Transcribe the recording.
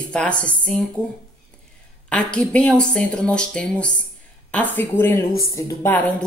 Face 5. Aqui bem ao centro nós temos a figura ilustre do Barão do